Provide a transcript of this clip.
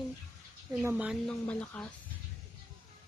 Na naman ng malakas.